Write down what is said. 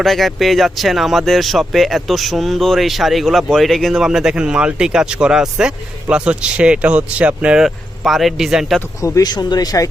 টাকায় পেয়ে যাচ্ছেন আমাদের শপে এত সুন্দর এই শাড়িগুলো। বডিটা কিন্তু আপনি দেখেন মাল্টি কাজ করা আছে, প্লাস হচ্ছে এটা হচ্ছে আপনার পাড়ের ডিজাইনটা, তো খুবই সুন্দর এই শাড়ি।